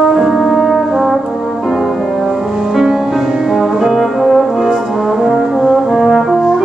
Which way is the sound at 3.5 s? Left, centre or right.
Centre.